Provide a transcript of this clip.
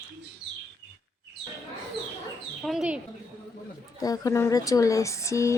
তো এখন আমরা চলে এসেছি।